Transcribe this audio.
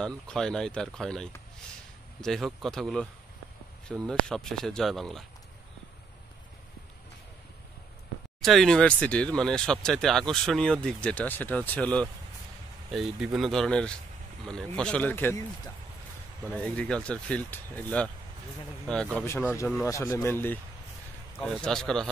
ক্ষয় নাই তার ক্ষয় নাই। যাই হোক, কথাগুলো সুন্দর। সবশেষে জয় বাংলা। ইউনিভার্সিটির মানে সবচাইতে আকর্ষণীয় দিক যেটা, সেটা হচ্ছে হলো এই বিভিন্ন ধরনের মানে ফসলের ক্ষেত, মানে এগ্রিকালচার ফিল্ড, এগুলা গবেষণার জন্য আসলে মেনলি চাষ করা হয়।